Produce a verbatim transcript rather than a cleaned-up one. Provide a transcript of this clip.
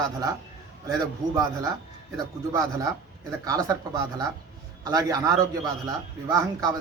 బాధల, లేదా భూబాధల, లేదా కుజుబాధల, లేదా కాలసర్ప బాధల, అలాగే అనారోగ్య బాధల, వివాహం కావ.